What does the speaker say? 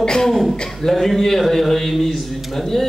Tantôt, la lumière est réémise d'une manière,